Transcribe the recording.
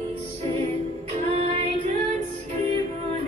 Send guidance here on.